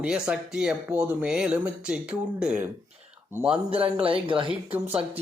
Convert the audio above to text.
சக்தி எப்போதுமே எலுமிச்சைக்கு உண்டு. மந்திரங்களை கிரகிக்கும் சக்தி.